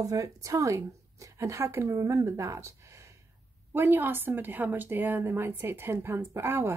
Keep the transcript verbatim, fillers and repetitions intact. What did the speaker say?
Over time. And how can we remember that? When you ask somebody how much they earn, they might say ten pounds per hour.